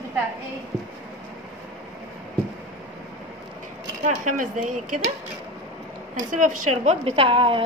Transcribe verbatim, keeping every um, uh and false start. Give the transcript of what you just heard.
بتاع إيه، بتاع خمس دقايق كده. هنسيبها في الشربات بتاع.